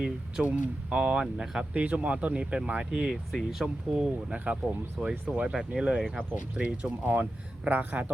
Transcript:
จุมออนนะครับตรีจุมออนต้นนี้เป็นไม้ที่สีชมพูนะครับผมสวยๆแบบนี้เลยครับผมตรีจุมออนราคา